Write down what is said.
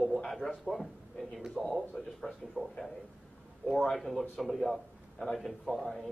Global address book, and he resolves. I just press Control K. Or I can look somebody up and I can find.